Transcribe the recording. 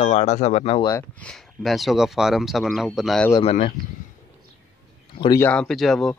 वाड़ा सा बना हुआ है, भैंसों का फार्म सा बनाया हुआ है मैंने। और यहाँ पे जो है वो।